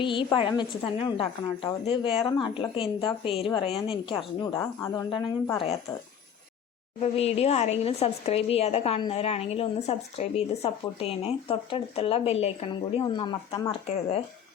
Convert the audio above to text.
ഈ പഴം വെച്ച് തന്നെ ഉണ്ടാക്കണം കേട്ടോ. ഇത് വേറെ നാട്ടിലൊക്കെ എന്താ പേര് പറയാമെന്ന് എനിക്ക് അറിഞ്ഞൂടാ, അതുകൊണ്ടാണ് ഞാൻ പറയാത്തത്. അപ്പോൾ വീഡിയോ ആരെങ്കിലും സബ്സ്ക്രൈബ് ചെയ്യാതെ കാണുന്നവരാണെങ്കിൽ ഒന്ന് സബ്സ്ക്രൈബ് ചെയ്ത് സപ്പോർട്ട് ചെയ്യണേ. തൊട്ടടുത്തുള്ള ബെല്ലൈക്കണും കൂടി ഒന്ന് അമർത്താൻ മറക്കരുത്.